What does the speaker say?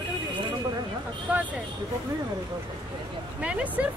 मेरा नंबर है ना? ऑफकोर्स है। रिपोर्ट नहीं है मेरे पास। मैंने सिर्फ।